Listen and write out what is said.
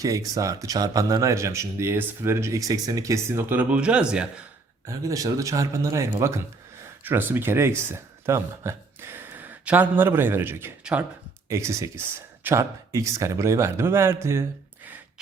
Eksi artı çarpanlarını ayıracağım şimdi. Y'ye 0 verince x ekseni kestiği noktaları bulacağız ya. Arkadaşlar, o da çarpanları ayırma. Bakın. Şurası bir kere eksi. Tamam mı? Heh. Çarpımları buraya verecek. Çarp eksi 8. Çarp x kare burayı verdi mi? Verdi.